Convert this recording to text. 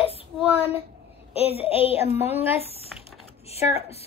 This one is a Among Us shirt.